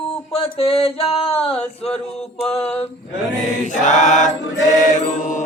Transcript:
रूप तेजा स्वरूप. गणेशा तुझे रूप.